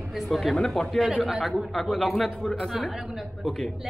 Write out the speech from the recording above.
Okay, ମାନେ ପଟିଆ ଯୋଉ ଆଗୁ ରଘୁନାଥପୁର ଆସିଲେ। ରଘୁନାଥପୁର।